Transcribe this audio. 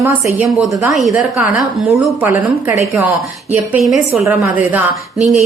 செய்யும் போதுதான் இதற்கான முழு பலனும் கிடைக்கும். எப்பயுமே சொல்ற மாதிரி தான், நீங்க.